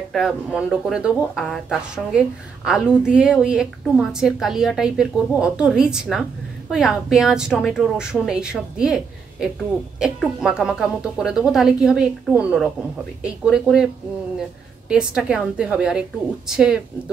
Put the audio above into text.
একটা মণ্ড করে দেবো, আর তার সঙ্গে আলু দিয়ে ওই একটু মাছের কালিয়া টাইপের করব, অত রিচ না, ওই পেঁয়াজ টমেটো রসুন এইসব দিয়ে একটু একটু মাখা মাখা মতো করে দেবো, তাহলে কি হবে একটু অন্যরকম হবে। এই করে করে টেস্টটাকে আনতে হবে। আর একটু উচ্ছে।